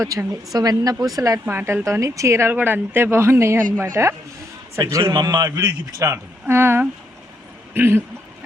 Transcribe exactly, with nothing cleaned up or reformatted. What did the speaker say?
వచ్చండి. సో వెన్న పూసలాంటి మాటలతోని చీరలు కూడా అంతే బాగున్నాయి అనమాట. ప్రతిరోజు మా అమ్మ వీడియో చూపించా అంటుంది.